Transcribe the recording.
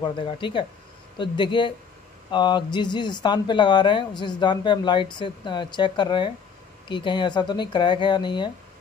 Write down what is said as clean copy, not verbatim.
कर देगा, ठीक है। तो देखिए जिस जिस स्थान पे लगा रहे हैं उसी स्थान पे हम लाइट से चेक कर रहे हैं कि कहीं ऐसा तो नहीं क्रैक है या नहीं है।